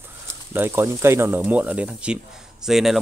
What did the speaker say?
Đấy, có những cây nào nở muộn là đến tháng 9. Dề này là.